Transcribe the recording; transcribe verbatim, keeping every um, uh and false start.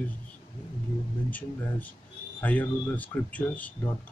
Is you mentioned as Hayyalula Scriptures dot com.